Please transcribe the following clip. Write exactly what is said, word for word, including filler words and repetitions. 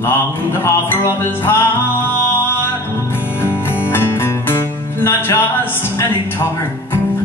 Longed to offer up his heart, not just any tart.